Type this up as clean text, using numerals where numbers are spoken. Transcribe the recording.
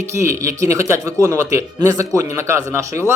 Які не хочуть виконувати незаконні накази нашої влади.